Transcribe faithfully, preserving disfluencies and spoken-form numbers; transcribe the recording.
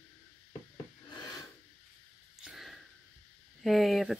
Even.